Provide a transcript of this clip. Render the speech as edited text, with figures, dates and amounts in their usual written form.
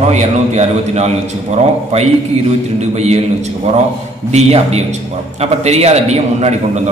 264 வச்சுக்க போகிறோம். பைக்கு 22/7 வச்சுக்க போகிறோம். டியை அப்படியே வச்சுக்க போகிறோம். அப்போ தெரியாத டியை முன்னாடி கொண்டு.